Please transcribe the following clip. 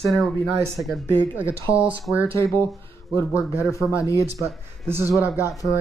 Center would be nice, like a big, like a tall square table would work better for my needs, but this is what I've got for